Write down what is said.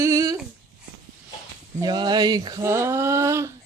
ยายคะ